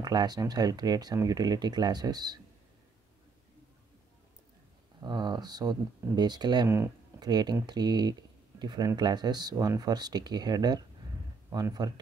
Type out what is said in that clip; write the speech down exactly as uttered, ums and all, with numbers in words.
Class names, I will create some utility classes. Uh, so basically I am creating three different classes, one for sticky header, one for